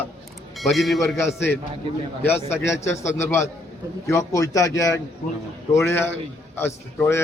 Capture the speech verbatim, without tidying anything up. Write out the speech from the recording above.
भगिनी वर्ग असेल, या सगळ्याच्या संदर्भात किंवा कोयता गँग, टोळे टोळे.